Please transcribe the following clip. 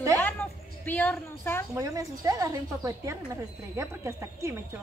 Peor no sale. Como yo me asusté, agarré un poco de tierra y me restregué porque hasta aquí me echó.